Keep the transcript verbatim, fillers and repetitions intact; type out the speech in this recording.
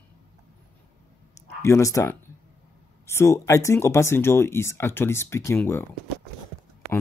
You understand? So I think Obasanjo is actually speaking well.